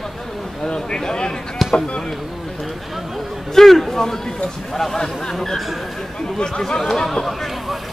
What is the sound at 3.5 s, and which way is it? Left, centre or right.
Speech, centre.